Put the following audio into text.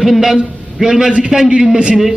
Tarafından görmezlikten gelinmesini.